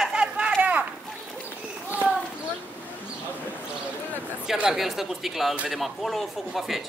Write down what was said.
Salvarea! Chiar dacă el stă cu sticla, îl vedem acolo, focul va fi aici.